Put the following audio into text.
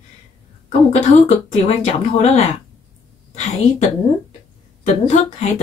Có một cái thứ cực kỳ quan trọng thôi, đó là hãy tỉnh thức, hãy.